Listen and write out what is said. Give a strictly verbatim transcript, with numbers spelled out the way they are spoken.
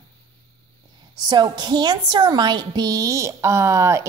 So Cancer might be uh,